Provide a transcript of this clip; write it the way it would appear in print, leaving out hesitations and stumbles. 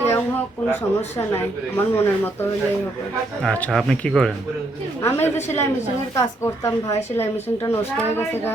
Young হোক, কোনো সমস্যা নাই, আমার মনের মতো হলেই হবে। আচ্ছা, আপনি কি করেন? আমি যে সেলাই মেশিনের কাজ করতাম ভাই, সেলাই মেশিনটা নষ্ট হয়ে গেছে।